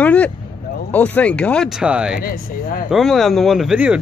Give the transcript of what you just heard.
Doing it? No. Oh, thank God, Ty. I didn't say that. Normally I'm the one to video.